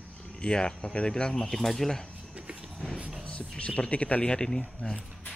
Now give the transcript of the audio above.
Ya, kalau kita bilang makin maju lah. Seperti kita lihat ini. Nah.